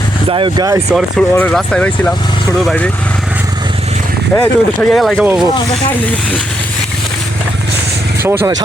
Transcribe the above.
যাই হোক গাইস, অনেক ছোট অনেক রাস্তায় পাইছিলাম ছোট বাইরে। এই তুমি তো ঠেকে গেলাই বাবু, সমস্যা নাই।